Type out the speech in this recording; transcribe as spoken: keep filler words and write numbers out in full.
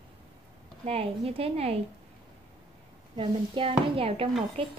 Đây, như thế này. Rồi mình cho nó vào trong một cái.